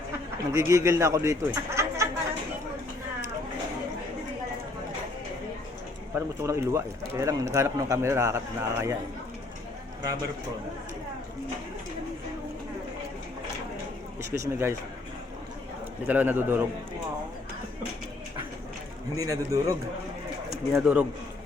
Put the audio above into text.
Nagigigil na ako dito eh. Parang gusto ko nang iluwa eh. Kaya lang naghanap ng camera, nakakaya eh. Rubber prawn. Excuse me guys. Hindi talaga nadudurog. Hindi nadudurog. Hindi nadurog.